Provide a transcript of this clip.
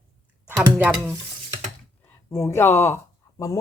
ทำยำ หมูยอมะม่วง